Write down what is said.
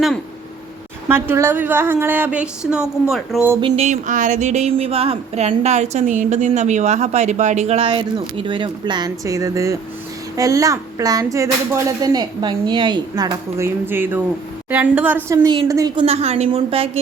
മറ്റുള്ള വിവാഹങ്ങളെ അപേക്ഷിച്ച് നോക്കുമ്പോൾ റോബിന്റെയും ആരതിയുടെയും വിവാഹം 2 ആഴ്ച നീണ്ടുനിന്ന വിവാഹ പരിപാടികളായിരുന്നു ഇരുവരും പ്ലാൻ ചെയ്തത്. എല്ലാം പ്ലാൻ ചെയ്തതുപോലെ തന്നെ ഭംഗിയായി നടക്കുകയും ചെയ്തു. 2 വർഷം നീണ്ടു നിൽക്കുന്ന ഹണിമൂൺ പാക്കേജ്.